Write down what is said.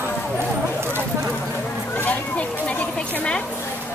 Can I take a picture, Max?